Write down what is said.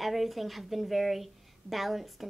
Everything have been very balanced.